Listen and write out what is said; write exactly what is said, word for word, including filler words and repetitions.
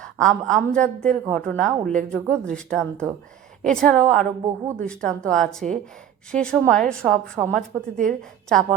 আম আমজাদদের ঘটনা উল্লেখযোগ্য দৃষ্টান্ত। এছাড়াও আরও বহু দৃষ্টান্ত আছে। সে সময় সব সমাজপতিদের চাপা।